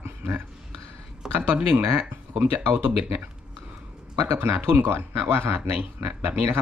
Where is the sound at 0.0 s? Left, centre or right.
Right.